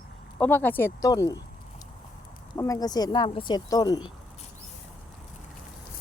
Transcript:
โอ้ ผักกระเฉดต้น บ่แม่นกระเฉดน้ำ กระเฉดต้น